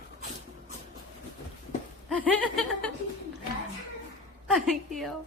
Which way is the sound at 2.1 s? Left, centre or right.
Centre.